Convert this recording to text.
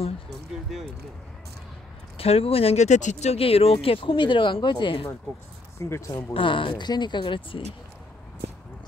연결되어 있네. 결국은 연결돼. 뒤쪽에 이렇게 폼이 들어간 거지? 거기만 꼭 싱글처럼 보이는데. 아, 그러니까 그렇지.